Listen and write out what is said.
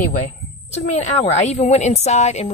Anyway, it took me an hour. I even went inside and